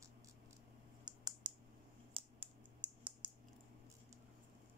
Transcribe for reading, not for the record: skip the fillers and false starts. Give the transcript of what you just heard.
(no speech)